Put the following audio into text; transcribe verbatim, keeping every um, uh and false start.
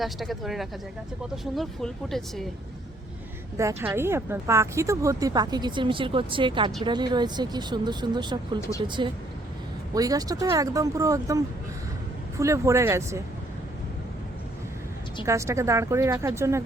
গাছটাকে ধরে রাখা যায়। গাছে কত সুন্দর ফুল ফুটেছে, দেখাই আপনার। পাখি তো ভর্তি, পাখি কিচিরমিচির করছে, কাঠবিড়ালি রয়েছে, কি সুন্দর সুন্দর সব ফুল ফুটেছে। ওই গাছটা তো একদম পুরো একদম ফুলে ভরে গেছে। গাছটাকে দাঁড় করিয়ে রাখার জন্য।